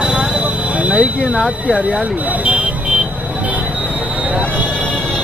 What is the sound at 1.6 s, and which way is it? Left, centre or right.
Vehicle, right.